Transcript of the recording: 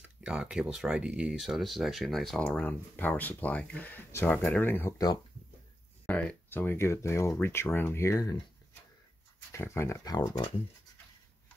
Cables for IDE. So this is actually a nice all-around power supply. So I've got everything hooked up. All right, so I'm going to give it the old reach around here and try to find that power button.